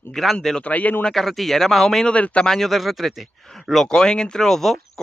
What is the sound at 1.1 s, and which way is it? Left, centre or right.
Speech, centre.